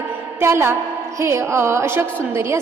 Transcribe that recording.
त्याला हे अशोक सुंदरी.